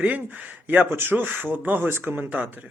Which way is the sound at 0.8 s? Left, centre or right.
Right.